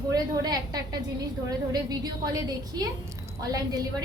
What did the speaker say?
ধরে ধরে একটা একটা জিনিস ধরে ধরে ভিডিও কলে দেখিয়ে অনলাইন ডেলিভারি।